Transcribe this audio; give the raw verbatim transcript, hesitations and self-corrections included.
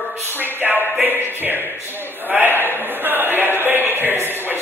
Tricked out baby carriage, right? They got the baby carriage situation.